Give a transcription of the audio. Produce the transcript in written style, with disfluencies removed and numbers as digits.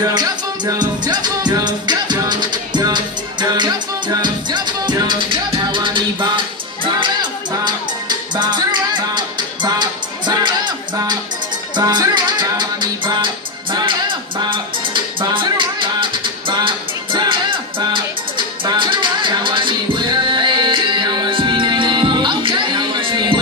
Duff 'em, duff 'em, duff 'em, duff 'em, duff 'em, duff 'em. Now I me bop, bop, bop, bop, bop, bop, bop, bop, bop, to the right. Now I me bop, bop, bop, bop, to the right, bop, bop, bop, bop, to the right. Now watch me whip, now watch me nae nae. Okay. Now watch me.